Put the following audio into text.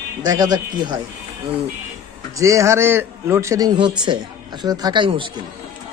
দেখা যাক কি হয়। যে হারে লোডশেডিং হচ্ছে আসলে থাকাই মুশকিল।